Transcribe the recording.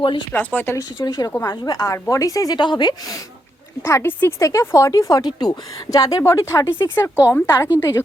44 plus, 45, 46 এরকম আসবে। আর body size এটা হবে 36 থেকে 40, 42। যাদের বডি 36-এর কম, তারা কিন্তু এই যে।